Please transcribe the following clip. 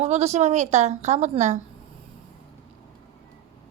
Kamot mo daw si Mamita. Kamot na.